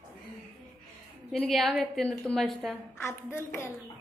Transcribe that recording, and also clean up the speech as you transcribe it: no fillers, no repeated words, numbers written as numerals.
ನಿನಗೆ ಯಾವ ವ್ಯಕ್ತಿ ಅಂದ್ರೆ ತುಂಬ ಇಷ್ಟ? ಅಬ್ದುಲ್ ಕಲಾಂ.